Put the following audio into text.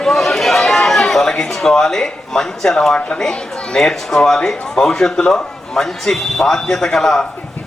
తొలగించుకోవాలి, మంచి అలవాట్లని నేర్చుకోవాలి. భవిష్యత్తులో మంచి బాధ్యత గల.